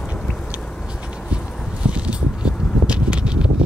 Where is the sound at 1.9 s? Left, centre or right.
Right.